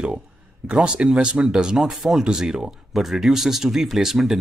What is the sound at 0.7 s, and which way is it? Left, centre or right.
Speech, right.